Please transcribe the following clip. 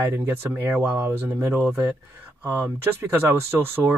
And get some air while I was in the middle of it, just because I was still sore.